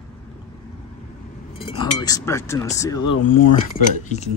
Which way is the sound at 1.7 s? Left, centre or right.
Centre.